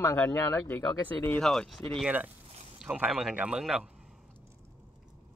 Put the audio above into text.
Màn hình nha, nó chỉ có cái CD thôi, CD ngay đây, không phải màn hình cảm ứng đâu.